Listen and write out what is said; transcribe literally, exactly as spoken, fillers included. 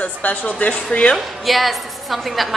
A special dish for you? Yes, this is something that my